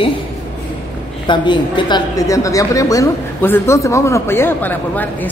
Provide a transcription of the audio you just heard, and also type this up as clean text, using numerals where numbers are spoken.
También, ¿qué tal? ¿Te anda de hambre? Bueno, pues entonces vámonos para allá para probar.